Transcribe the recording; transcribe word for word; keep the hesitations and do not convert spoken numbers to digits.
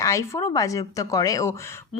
আইফোনও বাজেয়াপ্ত করে ও।